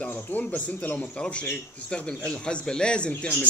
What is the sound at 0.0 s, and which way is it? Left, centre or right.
A man's voice, left.